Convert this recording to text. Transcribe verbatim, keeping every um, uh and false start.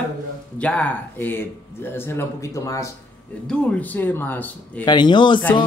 Ya eh, hacerla un poquito más dulce, más eh, cariñoso.